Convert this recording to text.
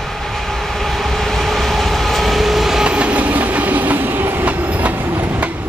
(no speech)